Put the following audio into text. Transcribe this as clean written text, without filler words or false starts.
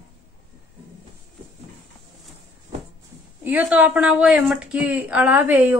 यो तो अपना वो है मटकी आला बे यो।